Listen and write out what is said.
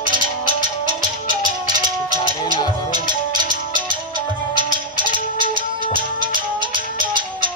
इशारे ना करो।